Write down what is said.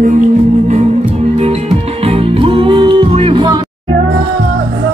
(no speech)